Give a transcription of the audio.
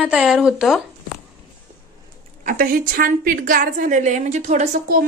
तयार होतं. आता हे छान पीठ गार झालेलं आहे, म्हणजे थोडंसं कोमट.